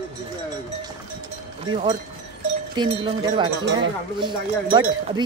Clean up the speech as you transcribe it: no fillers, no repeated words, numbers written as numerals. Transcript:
अभी और 3 किलोमीटर बाकी है, बट अभी।